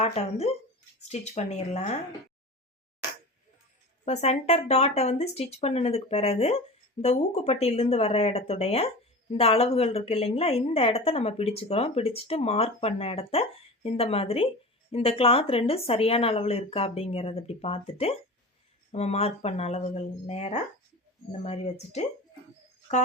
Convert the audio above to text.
டாட்டை வந்து ஸ்டிச் பண்ணிடலாம். இப்போ சென்டர் டாட்டை வந்து ஸ்டிச் பண்ணினதுக்கு பிறகு இந்த ஊக்குப்பட்டியிலேருந்து வர்ற இடத்துடைய இந்த அளவுகள் இருக்குது இல்லைங்களா, இந்த இடத்த நம்ம பிடிச்சுக்கிறோம். பிடிச்சிட்டு மார்க் பண்ண இடத்த இந்த மாதிரி இந்த கிளாத் ரெண்டும் சரியான அளவில் இருக்கா அப்படிங்கிறத இப்படி பார்த்துட்டு நம்ம மார்க் பண்ண அளவுகள் நேராக இந்த மாதிரி வச்சுட்டு.